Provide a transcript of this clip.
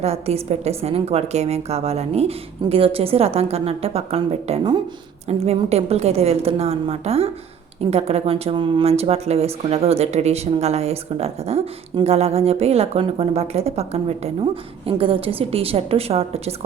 తీసి పెట్టేసాను. ఇంక వాడికి ఏమేమి కావాలని. ఇంక ఇది వచ్చేసి రథం కన్నట్టే పక్కన పెట్టాను. అంటే మేము టెంపుల్కి అయితే వెళ్తున్నాం అనమాట. ఇంకా అక్కడ కొంచెం మంచి బట్టలు వేసుకుంటారు కదా, ట్రెడిషన్గా అలా వేసుకుంటారు కదా, ఇంకా అలాగని చెప్పి ఇలా కొన్ని కొన్ని బట్టలు అయితే పక్కన పెట్టాను. ఇంక ఇది వచ్చేసి T shirt, short వచ్చేసి.